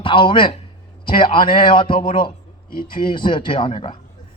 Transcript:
다음에 제 아내와 더불어 이 뒤에 있어요. 제 아내가.